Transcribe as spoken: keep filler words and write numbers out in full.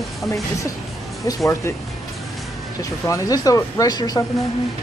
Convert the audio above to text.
I mean, it's just, it's worth it. Just for fun. Is this the register or something right here?